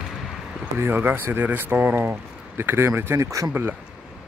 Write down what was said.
دوك ليا كاع c'est des restaurants، des crèmeries تاني كلشي مبلع.